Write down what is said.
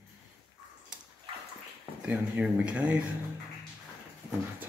Down here in the cave, we'll